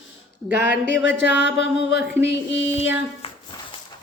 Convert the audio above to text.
గాండివచాపము వహ్నీయ.